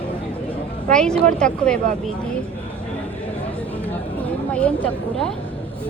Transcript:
Price కూడా తక్కువే బాబీ ఇది. ఏం తక్కువరా?